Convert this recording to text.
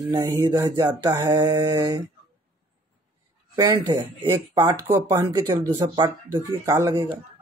नहीं रह जाता है। पैंट है, एक पार्ट को पहन के चलो, दूसरा पार्ट देखिए क्या लगेगा।